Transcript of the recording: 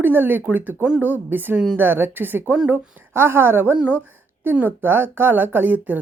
ಗೂಡಿನಲ್ಲಿ ಕುಳಿತುಕೊಂಡು ಬಿಸಿಲಿನಿಂದ ರಕ್ಷಿಸಿಕೊಂಡು ಆಹಾರವನ್ನು ತಿನ್ನುತ್ತಾ ಕಾಲ ಕಳೆಯುತ್ತಿರುತ್ತದೆ.